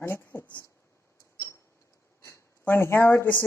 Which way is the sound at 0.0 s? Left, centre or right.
Left.